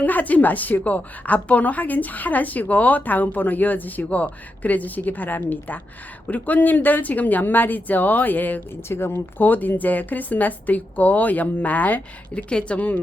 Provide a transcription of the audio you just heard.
하지 마시고 앞번호 확인 잘 하시고 다음 번호 이어주시고 그래 주시기 바랍니다. 우리 꽃님들 지금 연말이죠. 예, 지금 곧 이제 크리스마스도 있고 연말 이렇게 좀.